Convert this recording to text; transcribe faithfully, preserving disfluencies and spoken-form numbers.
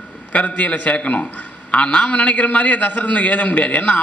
கருத்தியலை சேர்க்கணும். நாம் நினைக்கிற மாதிரியே தசரதனுக்கு எழுத முடியாது. ஏன்னா.